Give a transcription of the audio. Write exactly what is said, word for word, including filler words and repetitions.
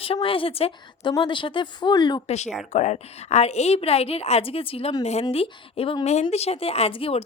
সময় এসেছে তোমাদের সাথে ফুল লুকটা শেয়ার করার। আর এই ব্রাইডের আজকে ছিল মেহেন্দি এবং মেহেন্দির সাথে আজকে ওর।